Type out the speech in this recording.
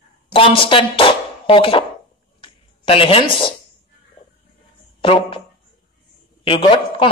Constant, okay? ତାହେଲେ hence proved, you got.